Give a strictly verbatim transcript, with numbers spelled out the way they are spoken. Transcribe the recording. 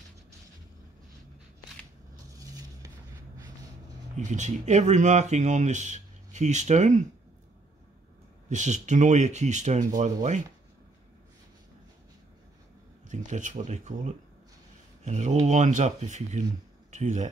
You can see every marking on this keystone. This is Dunoir keystone, by the way. I think that's what they call it. And it all lines up if you can do that.